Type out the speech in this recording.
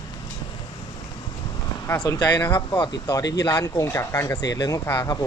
ถ้าสนใจนะครับก็ติดต่อได้ที่ร้านกงจักรการเกษตรเลิงนกทาครับผม